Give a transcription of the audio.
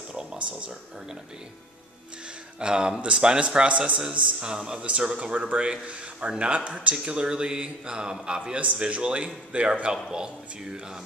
Muscles are going to be. The spinous processes of the cervical vertebrae are not particularly obvious visually. They are palpable. If you